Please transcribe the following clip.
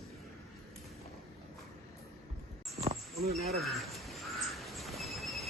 நேரம்.